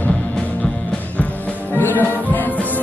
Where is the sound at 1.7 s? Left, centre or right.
Left.